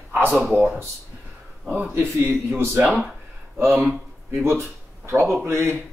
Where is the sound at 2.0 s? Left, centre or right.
Right.